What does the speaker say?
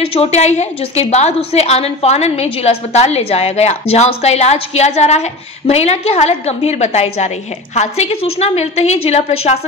चोटें आई है, जिसके बाद उसे आनन फानन में जिला अस्पताल ले जाया गया, जहां उसका इलाज किया जा रहा है। महिला की हालत गंभीर बताई जा रही है। हादसे की सूचना मिलते ही जिला प्रशासन।